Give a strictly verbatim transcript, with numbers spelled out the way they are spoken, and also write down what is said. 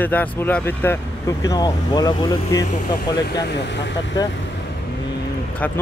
Dars bo'lib, bu yerda ko'pgina bola bo'lib, keyin to'xtab qolayotgani yo'q. Haqiqatda qatnov.